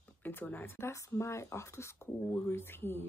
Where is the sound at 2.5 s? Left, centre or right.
Left.